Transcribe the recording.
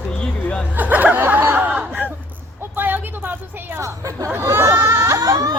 이 얘기 왜 하니? 오빠 여기도 봐주세요.